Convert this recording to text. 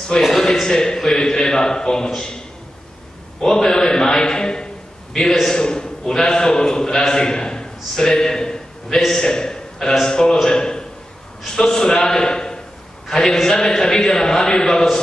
Svoje rodice kojoj treba pomoći. Obe ove majke bile su u razgovoru razigrane, sretne, vesele, raspoložene. Što su radile? Kad je Elizabeta vidjela Mariju.